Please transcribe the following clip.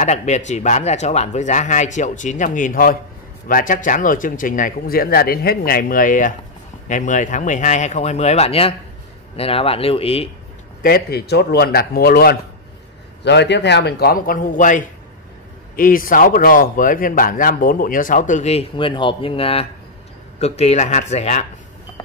Đặc biệt chỉ bán ra cho bạn với giá 2.900.000 thôi. Và chắc chắn rồi, chương trình này cũng diễn ra đến hết ngày 10 tháng 12 2020 các bạn nhé. Nên là các bạn lưu ý, kết thì chốt luôn, đặt mua luôn. Rồi tiếp theo mình có một con Huawei Y6 Pro với phiên bản RAM 4 bộ nhớ 64 GB, nguyên hộp nhưng cực kỳ là hạt rẻ.